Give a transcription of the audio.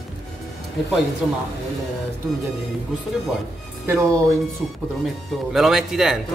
E poi insomma tu mi chiedi il gusto che vuoi, te lo inzuppo, te lo metto. Me lo metti dentro?